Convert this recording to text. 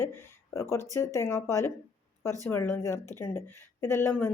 കുറച്ച് തേങ്ങാപ്പാലും കുറച്ച് വെള്ളവും ചേർത്തിട്ടുണ്ട്. ഇതെല്ലാം.